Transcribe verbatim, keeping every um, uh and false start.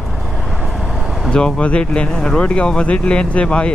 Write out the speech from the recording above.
जो अपोजिट लेन है, रोड के अपोजिट लेन से भाई।